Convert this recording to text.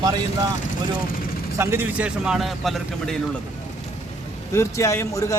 പറയുന്ന ഒരു സംഗതി വിശേഷമാണ് പലർക്കും ഇടയിലുള്ളത്. തീർച്ചയായും ഒരു.